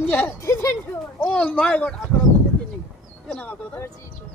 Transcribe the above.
Oh my God, आपका नाम क्या नाम आपका?